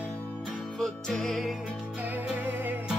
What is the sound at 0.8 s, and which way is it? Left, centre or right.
Music, centre.